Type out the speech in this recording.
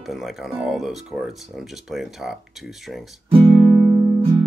Like on all those chords. I'm just playing top two strings.